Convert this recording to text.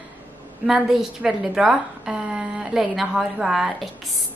Men det gikk veldig bra. Legen jeg har, hun er